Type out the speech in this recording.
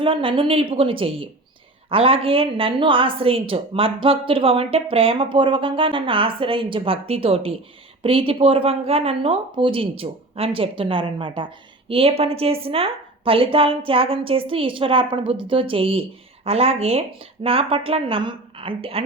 నన్ను నిలుపుకుని చెయ్యి. అలాగే నన్ను ఆశ్రయించు. మద్భక్తుడు అంటే ప్రేమపూర్వకంగా నన్ను ఆశ్రయించు, భక్తితోటి ప్రీతిపూర్వకంగా నన్ను పూజించు అని చెప్తున్నారనమాట. ఏ పని చేసినా ఫలితాలను త్యాగం చేస్తూ ఈశ్వరార్పణ బుద్ధితో చెయ్యి. అలాగే నా పట్ల అంటే.